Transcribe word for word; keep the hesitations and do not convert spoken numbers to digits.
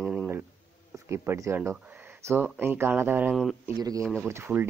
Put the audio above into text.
നിങ്ങൾ സ്കിപ്പ് അടിച്ച് കണ്ടോ. സോ ഇനി കാണാത്തവരാണെങ്കിൽ ഈ ഒരു ഗെയിമിനെ കുറിച്ച് ഫുൾ.